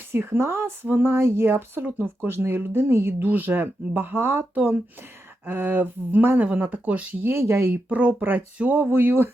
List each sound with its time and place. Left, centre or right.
0.1 s speech: right
7.3 s speech: right
7.9 s speech: centre